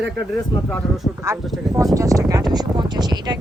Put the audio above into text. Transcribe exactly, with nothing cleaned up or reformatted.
একটা ড্রেস মাত্র আঠারোশো পঞ্চাশ টাকা। পঞ্চাশ টাকা, আঠারোশো পঞ্চাশ। এটা।